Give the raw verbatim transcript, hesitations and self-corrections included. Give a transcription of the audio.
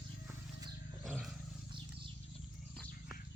(no speech)